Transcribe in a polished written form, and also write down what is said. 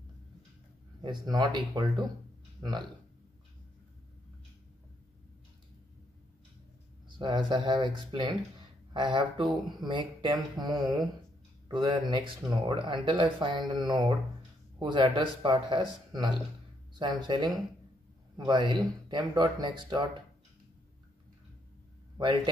is not equal to null. So as I have explained, I have to make temp move to the next node until I find a node whose address part has null. So I am saying while temp dot next dot while